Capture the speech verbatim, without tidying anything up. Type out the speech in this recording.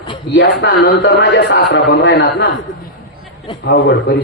यासना नंतर माझ्या सासरा पण राहणार ना, अवघड परिस्थिती.